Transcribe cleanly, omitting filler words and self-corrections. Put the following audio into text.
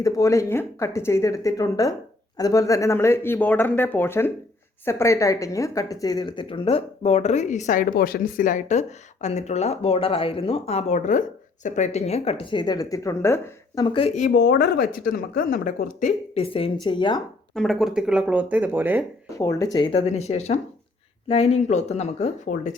ഇതുപോലെ ഇങ്ങ് കട്ട് ചെയ്തെടുത്തിട്ടുണ്ട്. അതുപോലെ തന്നെ നമ്മൾ ഈ ബോർഡറിന്റെ പോർഷൻ സെപ്പറേറ്റ് ആയിട്ട് ഇങ്ങ് കട്ട് ചെയ്തെടുത്തിട്ടുണ്ട്. ബോർഡർ ഈ സൈഡ് പോർഷൻസിലായിട്ട് വന്നിട്ടുള്ള ബോർഡറായിരുന്നു. ആ border separating cut ചെയ്തെടുത്തിട്ടുണ്ട്. നമുക്ക് ഈ ബോർഡർ വെച്ചിട്ട് നമുക്ക് നമ്മുടെ കുർത്തി ഡിസൈൻ ചെയ്യാം. നമ്മുടെ കുർത്തിക്കുള്ള ക്ലോത്ത് ഇതുപോലെ ഫോൾഡ് ചെയ്തതിന് ശേഷം ലൈനിങ് ക്ലോത്ത് നമുക്ക് ഫോൾഡ്.